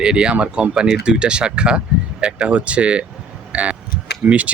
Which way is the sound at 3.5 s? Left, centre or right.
Centre.